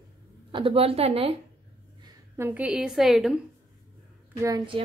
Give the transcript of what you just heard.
അതുപോലെ തന്നെ നമുക്ക് ഈ സൈഡും ജോയിൻ ചെയ്യാം.